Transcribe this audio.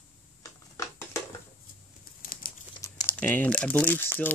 And I believe still